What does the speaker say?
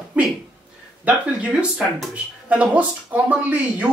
mean. That will give you standard deviation. And the most commonly